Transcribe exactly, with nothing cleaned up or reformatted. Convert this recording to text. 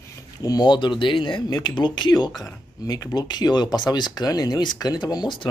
O módulo dele, né, meio que bloqueou, cara. Meio que bloqueou. Eu passava o scanner, nem o scanner tava mostrando.